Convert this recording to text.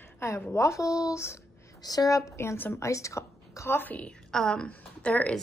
I have waffles, syrup, and some iced coffee. There is